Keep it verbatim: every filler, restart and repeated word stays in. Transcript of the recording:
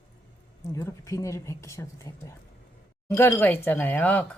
이렇게 비닐을 벗기셔도 되고요. 김가루가 있잖아요.